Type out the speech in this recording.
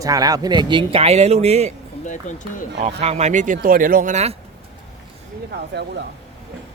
ชาแล้วพี่เนกยิงไกลเลยลูกนี้ ผมเลยทวนชื่อ ออกข้างไม้ไม่เตรียมตัวเดี๋ยวลงกันนะ มีข่าวแซวกูเหรอ?